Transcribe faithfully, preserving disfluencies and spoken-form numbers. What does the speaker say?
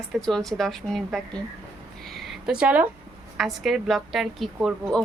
আস্তে চলছে, দশ মিনিট বাকি। তো চলো আজকের ব্লগটা আর কি করবো। ও।